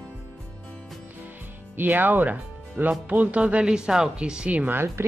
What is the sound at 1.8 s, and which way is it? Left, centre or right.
Speech, right.